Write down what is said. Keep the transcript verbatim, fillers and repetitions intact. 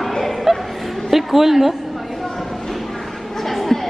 Прикольно.